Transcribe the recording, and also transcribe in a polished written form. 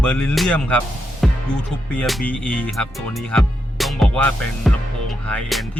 Beryllium ครับ Utopia BE ครับตัวนี้ครับ ต้องบอกว่าเป็นลำโพง High End ที่